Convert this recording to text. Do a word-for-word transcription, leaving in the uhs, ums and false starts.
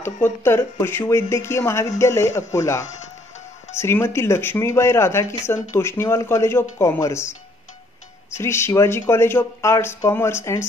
स्नातकोत्तर पशुवैद्यकीय महाविद्यालय, Akola. Shrimati Lakshmibai Radhakisan Toshniwal college of commerce. Shri Shivaji college of arts, commerce and.